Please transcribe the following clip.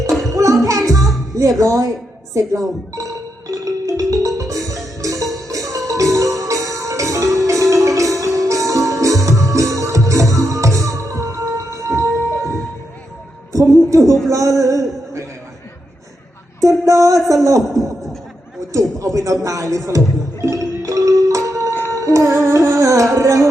กูร้องแทนเขา เรียบร้อย เสร็จเรา ผมจูบหลอน ไปไงวะ จนโดนสลบ โอ้จูบเอาเป็นเอาตายเลยสลบเลย น่ารัก